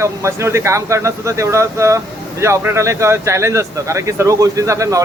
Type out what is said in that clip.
मशीनवरती काम करणं सुद्धा तेवढंच म्हणजे ऑपरेटरला एक चॅलेंज असतं, कारण की सर्व गोष्टींचं आपल्याला.